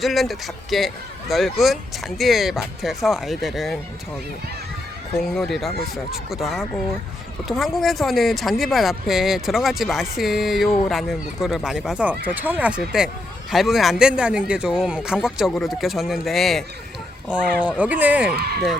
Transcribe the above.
뉴질랜드답게 넓은 잔디의 밭에서 아이들은 저기 공놀이를 하고 있어요. 축구도 하고. 보통 한국에서는 잔디밭 앞에 들어가지 마세요라는 문구를 많이 봐서 저 처음에 왔을 때 밟으면 안 된다는 게 좀 감각적으로 느껴졌는데 여기는 네,